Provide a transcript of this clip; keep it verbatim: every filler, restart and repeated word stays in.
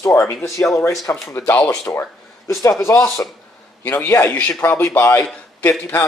Store. I mean, this yellow rice comes from the dollar store. This stuff is awesome. You know, yeah, you should probably buy fifty pounds.